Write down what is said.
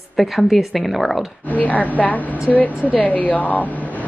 The comfiest thing in the world. We are back to it today, y'all.